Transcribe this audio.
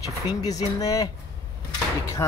Your fingers in there, you can't.